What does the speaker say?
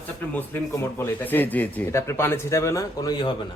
আপনি মুসলিম কমোড বলে এটাকে। জি, জি, জি। এটা আপনি পানি ছিটাবে না, কোনো ইয়ে হবে না।